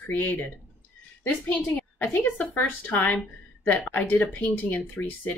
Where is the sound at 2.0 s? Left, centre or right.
Left.